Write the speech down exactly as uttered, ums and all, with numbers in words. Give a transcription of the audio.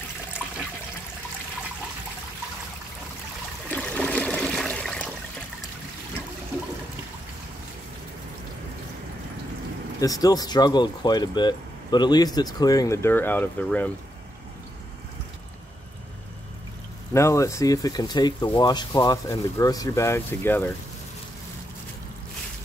It still struggled quite a bit, but at least it's clearing the dirt out of the rim. Now let's see if it can take the washcloth and the grocery bag together.